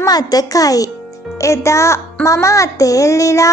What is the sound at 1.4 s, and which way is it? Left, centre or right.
A child's voice, left.